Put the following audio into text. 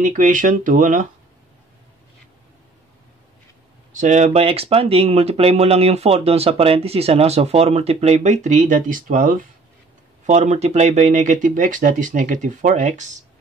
Equation 2, ano? So, by expanding, multiply mo lang yung 4 doon sa parenthesis, ano? So, 4 multiplied by 3, that is 12. 4 multiplied by negative x, that is negative 4x.